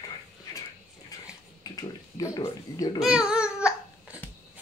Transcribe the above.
Get ready, get ready, get ready.